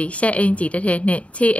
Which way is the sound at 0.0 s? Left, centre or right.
Left.